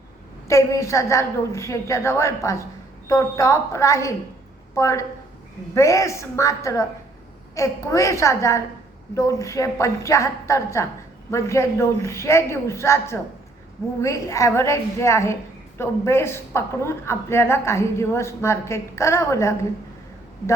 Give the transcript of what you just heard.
23,200च्या जवळपास तो टॉप राहील, पण बेस मात्र 21,275चा, म्हणजे 200 दिवसाचं मुव्हिंग ॲव्हरेज जे आहे तो बेस पकडून आपल्याला काही दिवस मार्केट करावं लागेल.